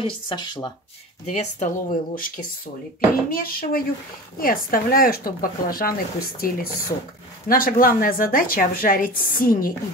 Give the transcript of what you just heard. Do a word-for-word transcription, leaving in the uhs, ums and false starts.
Сошла. Две столовые ложки соли. Перемешиваю и оставляю, чтобы баклажаны пустили сок. Наша главная задача — обжарить синий и